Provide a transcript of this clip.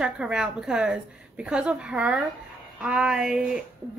Check her out because of her, I